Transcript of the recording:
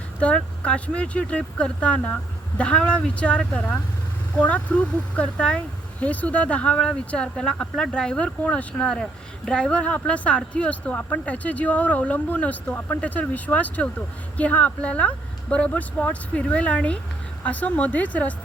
तर काश्मीरची ट्रिप करताना 10 वेळा विचार करा, कोणा थ्रू बुक करताय हे सुद्धा 10 वेळा विचार करा. आपला ड्रायव्हर कोण असणार आहे? ड्रायव्हर हा आपला सारथी असतो. आपण त्याच्या जीवावर अवलंबून असतो. आपण त्याच्यावर विश्वास ठेवतो की हा आपल्याला बरोबर स्पॉट्स फिरवेल आणि असं मध्येच रस्ता.